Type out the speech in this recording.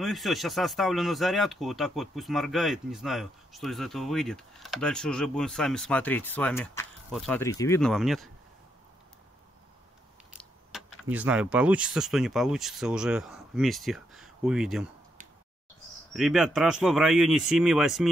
Ну и все, сейчас оставлю на зарядку, вот так вот, пусть моргает, не знаю, что из этого выйдет. Дальше уже будем сами смотреть с вами. Вот смотрите, видно вам, нет? Не знаю, получится, что не получится, уже вместе увидим. Ребят, прошло в районе 7-8